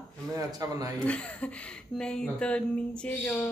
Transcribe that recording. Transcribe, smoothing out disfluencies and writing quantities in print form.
मैं अच्छा बनाई। नहीं तो नीचे जो।